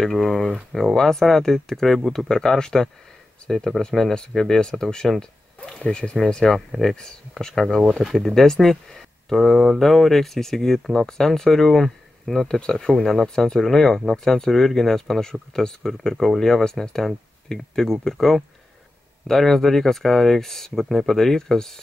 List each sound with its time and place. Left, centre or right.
0.0 s speech: centre
6.7 s speech: centre
7.0 s speech: centre